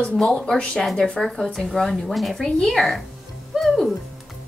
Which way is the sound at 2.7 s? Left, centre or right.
Centre.